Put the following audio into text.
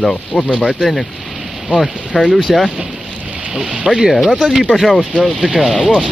Вот мой брательник. Он, Харлюся. Багира, ну отойди, пожалуйста, такая. Во.